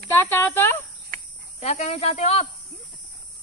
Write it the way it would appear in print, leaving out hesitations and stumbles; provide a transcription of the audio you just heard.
क्या चाहते हो? क्या कहना चाहते हो आप?